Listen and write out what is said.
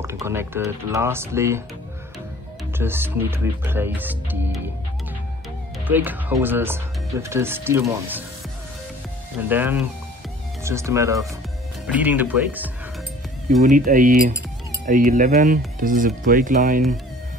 And connected. Lastly, just need to replace the brake hoses with the steel ones. And then it's just a matter of bleeding the brakes. You will need a 11. This is a brake line.